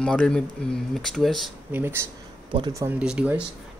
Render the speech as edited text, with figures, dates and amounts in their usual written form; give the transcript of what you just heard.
Model Mi Mix 2S Mi Mix, bought it from this device.